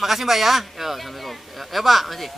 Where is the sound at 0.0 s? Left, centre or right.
Centre.